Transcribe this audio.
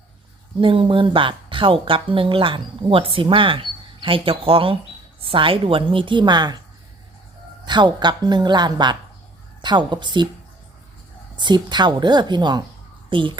10,000 บาทเท่ากับ1 ล้าน งวดสิมา ให้เจ้าของสายด่วนมีที่มา เท่ากับ1 ล้านบาท เท่ากับ10เท่าเด้อพี่น้อง ตี